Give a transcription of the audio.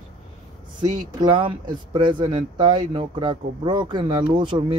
C clamp is present and tight, no crack or broken, not loose or missing.